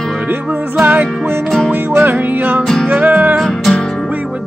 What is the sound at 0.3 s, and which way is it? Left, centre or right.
Music, right.